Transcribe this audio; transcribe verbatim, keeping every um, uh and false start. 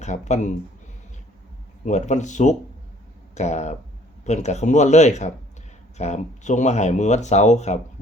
ครับวัน งวดวันศุกร์ กับเพิ่นก็คำนวณเลยครับ ครับส่งมาให้มือวันเสาร์ครับ